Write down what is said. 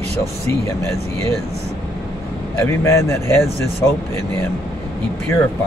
Shall see him as he is. Every man that has this hope in him, he purifies.